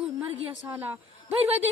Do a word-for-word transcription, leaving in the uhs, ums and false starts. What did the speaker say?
मर गया साला। भाई भाई।